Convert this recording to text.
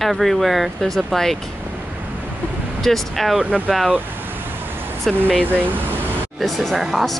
Everywhere there's a bike. Just out and about. It's amazing. This is our hostel.